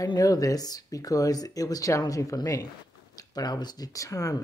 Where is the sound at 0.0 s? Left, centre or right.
Left.